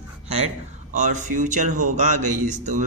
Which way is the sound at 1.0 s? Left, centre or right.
Right.